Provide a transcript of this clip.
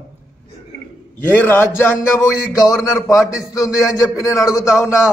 ఏ రాజ్యాంగము ఈ గవర్నర్ పాటిస్తుంది అని చెప్పి నేను అడుగుతా ఉన్నా.